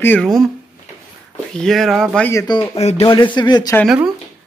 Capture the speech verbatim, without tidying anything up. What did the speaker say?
Room ये रहा भाई, ये तो अयोध्या वाले से भी अच्छा है ना रूम।